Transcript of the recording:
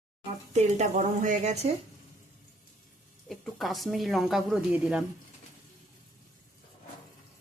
আমার তেলটা গরম হয়ে গেছে, একটু কাশ্মীরি লঙ্কা গুঁড়ো দিয়ে দিলাম।